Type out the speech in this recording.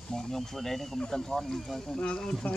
មកខ្ញុំខ្លួនឯងកុំតិនថតខ្ញុំធ្វើទៅ។